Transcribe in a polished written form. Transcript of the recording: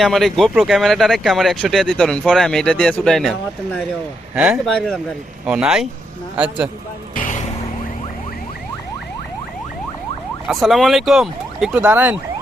আমার এই গোপ্রো ক্যামেরাটা রেখে আমার 100 টাকা দিতে পারুন, পরে আমি এটা দিয়ে ছুটাই না। আমার তো নাই রে বাবা। হ্যাঁ? বাইরে এলাম গাড়ি। ও নাই? আচ্ছা, আসসালামু আলাইকুম, একটু দাঁড়ান।